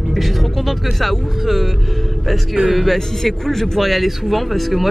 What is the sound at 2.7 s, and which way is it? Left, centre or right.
Speech, centre.